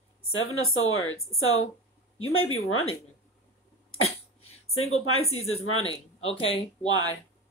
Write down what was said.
Seven of Swords. So you may be running. Single Pisces is running. Okay, why?